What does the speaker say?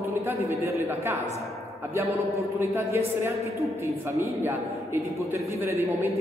L'opportunità di vederle da casa, abbiamo l'opportunità di essere anche tutti in famiglia e di poter vivere dei momenti.